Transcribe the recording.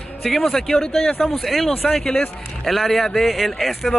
Seguimos aquí, ahorita ya estamos en Los Ángeles, el área del este.